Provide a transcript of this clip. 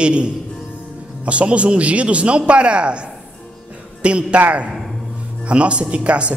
Nós somos ungidos não para tentar a nossa eficácia.